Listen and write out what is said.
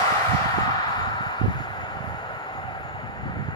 (no speech)